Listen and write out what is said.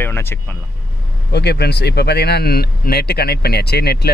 ஒன்றா செக் பண்ணலாம். Okay friends, இப்போ பார்த்தீங்கன்னா நெட்டு கனெக்ட் பண்ணியாச்சு. நெட்டில்.